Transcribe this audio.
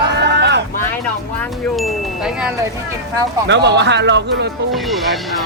ไม่น้องว่างอยู่ ใช้งานเลยที่กินข้าวกล่อง น้องบอกว่ารอขึ้นรถตู้อยู่กันเนาะ